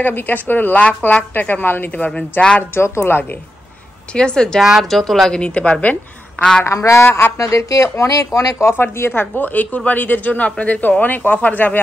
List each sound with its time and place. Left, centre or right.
0.0 s speech: left
4.1 s speech: centre
4.6 s speech: centre
5.3 s speech: centre
6.6 s a woman's voice: left
8.6 s speech: left
9.4 s speech: left